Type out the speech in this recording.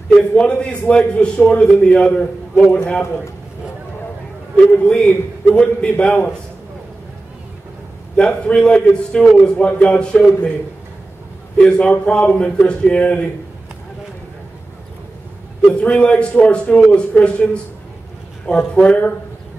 If one of these legs was shorter than the other, what would happen? It would lean. It wouldn't be balanced. That three-legged stool is what God showed me is our problem in Christianity. The three legs to our stool as Christians are prayer,